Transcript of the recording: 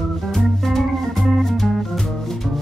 (no speech)